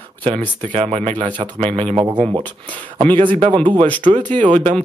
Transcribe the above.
Hogyha nem hiszitek el, majd meglátjátok, meg megnyomom a gombot. Amíg ez itt be van dugva és tölti, hogy.